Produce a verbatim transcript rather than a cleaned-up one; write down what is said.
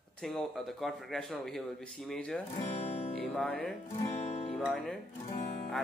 thing, uh, the chord progression over here will be C major, A minor, E minor, and